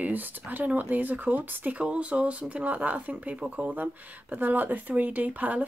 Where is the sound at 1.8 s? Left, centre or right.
Right.